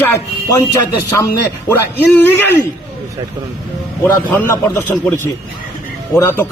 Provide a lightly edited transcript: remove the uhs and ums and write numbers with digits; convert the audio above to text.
পঞ্চায়েতের সামনে ওরা ইললিগালি ওরা ধর্ণা প্রদর্শন করেছে। ওরা তো।